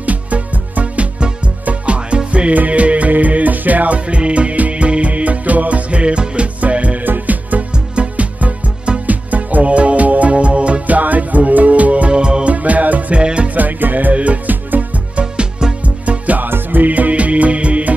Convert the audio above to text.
Ein Fischer fliegt durchs Himmelszelt und ein Wurm erzählt sein Geld. Das